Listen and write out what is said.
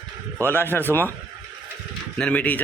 ఎవరు రాసినారు సుమా? నేను మీ టీచర్.